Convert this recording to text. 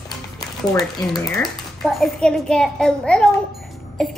Pour it in there. But it's gonna get a little.